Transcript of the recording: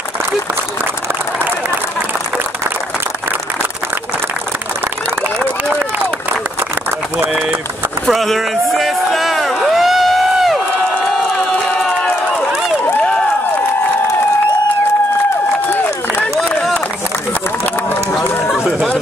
Brother and sister! Woo!